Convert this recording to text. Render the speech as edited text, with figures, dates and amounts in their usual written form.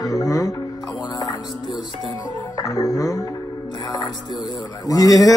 I wonder how I'm still standing. Like how I'm still here. Like, wow.